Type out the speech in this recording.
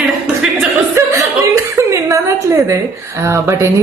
నిన్న అనట్లేదే. బట్.